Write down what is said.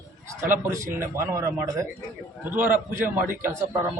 ಸ್ಥಳ ಪರಿಶೀಲನೆ ಭಾನುವಾರ ಮಾಡಿದೆ. ಬುಧವಾರ ಪೂಜೆ ಮಾಡಿ ಕೆಲಸ ಪ್ರಾರಂಭ.